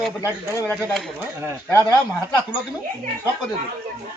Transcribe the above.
লাঠি দাঁড়া, লাঠি বার করবো। হ্যাঁ। দাঁড়া দাঁড়া, হাতটা তুলো তুমি, সব করে দেবো।